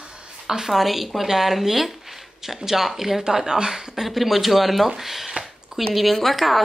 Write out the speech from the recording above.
A fare i quaderni, cioè già in realtà dal primo giorno, quindi vengo a casa.